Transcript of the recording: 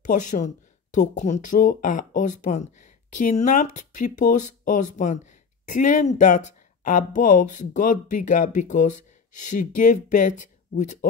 Portion to control her husband, kidnapped people's husband, claimed that her bobs got bigger because she gave birth with.